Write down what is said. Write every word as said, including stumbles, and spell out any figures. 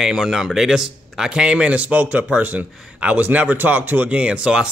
Name or number. They just, I came in and spoke to a person. I was never talked to again. So I